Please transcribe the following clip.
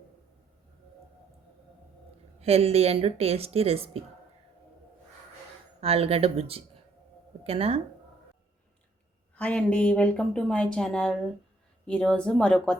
Healthy and tasty recipe ఆలుగడ్డ బుజ్జి. ఓకేనా? Hi అండి, welcome to my channel. ఈరోజు మరో కొత్త